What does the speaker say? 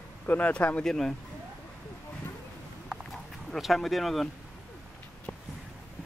កូនឆាមួយទៀតមើលរឆាមួយទៀតមើលកូន។